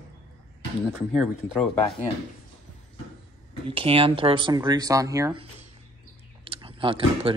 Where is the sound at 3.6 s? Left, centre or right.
Centre.